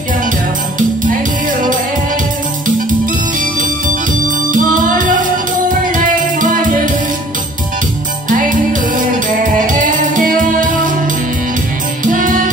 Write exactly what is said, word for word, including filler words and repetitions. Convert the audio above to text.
Trong lòng anh yêu em. Có lúc muốn lấy hoa rừng, anh cười về em theo.